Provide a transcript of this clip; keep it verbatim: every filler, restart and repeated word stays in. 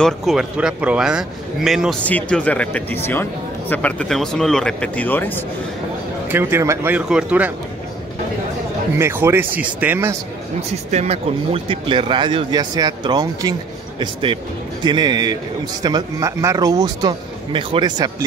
Cobertura probada, menos sitios de repetición. O sea, aparte tenemos uno de los repetidores. ¿Qué tiene mayor cobertura? Mejores sistemas, un sistema con múltiples radios, ya sea trunking, este, tiene un sistema más robusto, mejores aplicaciones.